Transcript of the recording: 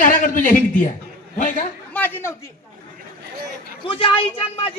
घराकडे तुझ्या हिंडती आहे. होय का? माझी नव्हती, तुझ्या आईच्या आणि माझी.